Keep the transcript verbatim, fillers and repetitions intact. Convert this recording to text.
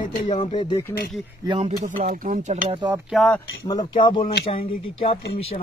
थे यहाँ पे देखने की, यहाँ पे तो फिलहाल काम चल रहा है, तो आप क्या मतलब क्या बोलना चाहेंगे कि क्या परमिशन?